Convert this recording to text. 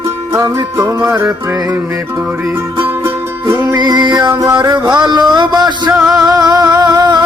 আমি তোমার প্রেমে পড়ি, তুমি আমার ভালোবাসা।